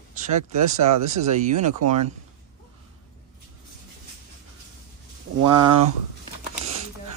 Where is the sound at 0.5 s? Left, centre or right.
Right.